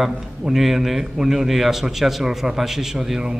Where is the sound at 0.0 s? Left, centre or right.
Centre.